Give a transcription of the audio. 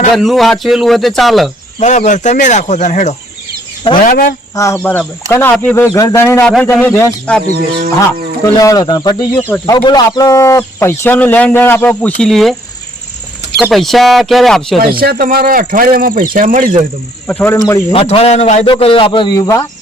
ઘરનું હાચવેલું હોય તે ચાલે. બરાબર, તમે રાખો તને હેડો. બરાબર. હા, બરાબર. કને આપી ભાઈ? ઘર ધણીને આપી તમે ભેંસ? આપી દે. હા, તો લેવાડો તમે, પતી ગયું. હવે બોલો, આપણે પૈસાનું લેણ દેણ આપણે પૂછી લઈએ કે પૈસા ક્યારે આપશો તમે? પૈસા તમારા અઠવાડિયામાં પૈસા મળી જાય તમને. અઠવાડિયે મળી જાય. અઠવાડિયાનો વાયદો કર્યો આપણે વિભા.